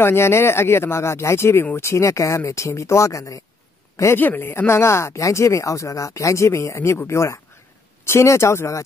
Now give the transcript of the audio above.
တော့ညံနေတဲ့အကိရသမားကဗျိုင်းချေးပင်ကိုခြေနဲ့ကန်ရမယ်ထင်ပြီးသွားကန်တဲ့ဘယ်ဖြစ်မလဲ။အမှန်ကဗျိုင်းချေးပင်အောက်ဆိုတာကဗျိုင်းချေးပင်ရဲ့အမြင့်ကိုပြောတာ၊ခြေနဲ့ကြောက်ဆိုတာက